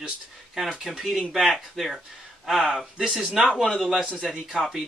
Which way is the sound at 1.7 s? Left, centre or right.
Centre.